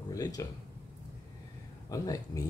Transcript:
religion. Unlike me,